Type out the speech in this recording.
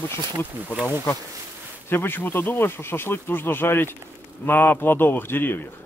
Шашлыку, потому как все почему-то думают, что шашлык нужно жарить на плодовых деревьях.